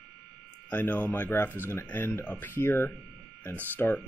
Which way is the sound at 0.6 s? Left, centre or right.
Left.